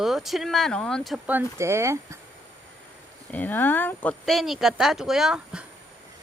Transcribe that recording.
7만원 첫 번째. 얘는 꽃대니까 따주고요.